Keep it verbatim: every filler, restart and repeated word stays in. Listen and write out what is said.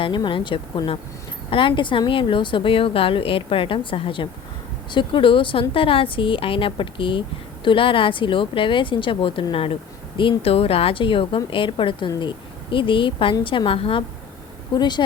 మనం చెప్పుకున్నాం. అలాంటి సమయంలో శుభయోగాలు ఏర్పడటం సహజం. శుక్రుడు సొంత రాశి అయినప్పటికీ తులారాశిలో ప్రవేశించబోతున్నాడు. దీంతో రాజయోగం ఏర్పడుతుంది. ఇది పంచమహా పురుష.